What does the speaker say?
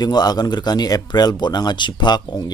Bidingo agangrikani April bon·angachipak ong·gen.